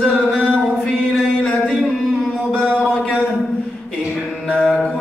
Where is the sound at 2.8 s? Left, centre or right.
Left.